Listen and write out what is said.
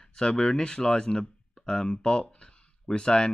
So we're initializing the bot. We're saying